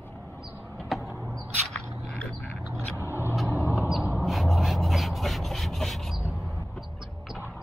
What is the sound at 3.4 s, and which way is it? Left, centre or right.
Vehicle, left.